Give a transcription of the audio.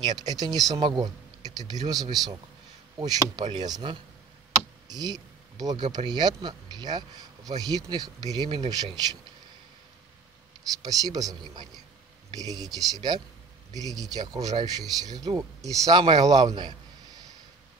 Нет, это не самогон, это березовый сок. Очень полезно и благоприятно для вагітных беременных женщин. Спасибо за внимание. Берегите себя, берегите окружающую среду и самое главное,